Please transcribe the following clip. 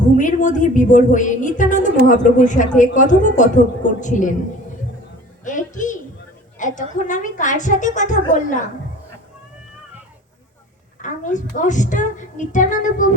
ঘুমের মধ্যে বিভোর হয়ে নিত্যানন্দ মহাপ্রভুর সাথে কথোপকথন করছিলেন। এ কি, এতক্ষণ আমি কার সাথে কথা বললাম? আমি স্পষ্ট নিত্যানন্দ।